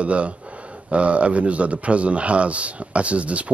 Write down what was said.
Other avenues that the president has at his disposal.